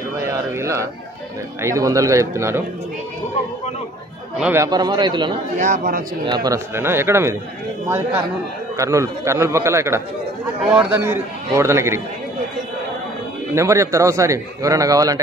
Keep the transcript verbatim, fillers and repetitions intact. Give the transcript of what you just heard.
ఇరవై ఆరు వేల ఐదు వందలుగా చెప్తున్నారు. అన్న వ్యాపారమా రైతులనా? వ్యాపారస్తులేనా? ఎక్కడ మీది? మాది కర్నూలు. కర్నూలు. కర్నూలు పక్కల ఎక్కడ? గోవర్ధనగిరి. గోవర్ధనగిరి. నెంబర్ చెప్తారా ఒకసారి ఎవరైనా కావాలంటే?